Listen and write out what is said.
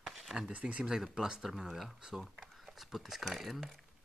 And this thing seems like the plus terminal, yeah? So let's put this guy in.